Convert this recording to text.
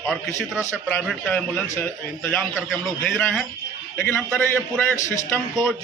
और किसी तरह से प्राइवेट का एम्बुलेंस इंतजाम करके हम लोग भेज रहे हैं। लेकिन हम करें ये पूरा एक सिस्टम को।